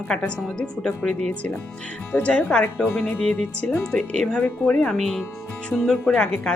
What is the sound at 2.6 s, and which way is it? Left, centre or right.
Speech, left.